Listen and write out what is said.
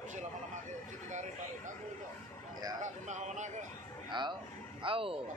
Lama-lama ke 3 hari 4 hari aku tu. Ya. Au. Au.